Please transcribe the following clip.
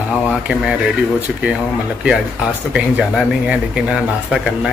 नहा वहा के मैं रेडी हो चुके हूँ, मतलब कि आज तो कहीं जाना नहीं है, लेकिन हाँ नाश्ता करना।